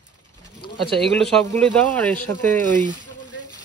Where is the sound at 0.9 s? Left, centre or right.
Centre.